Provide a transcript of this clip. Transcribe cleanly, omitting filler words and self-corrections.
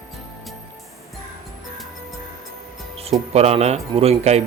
சூப்பரான முருங்கைக்காய்.